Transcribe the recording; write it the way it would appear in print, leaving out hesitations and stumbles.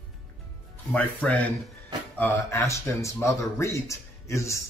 My friend Ashton's mother, Reet, is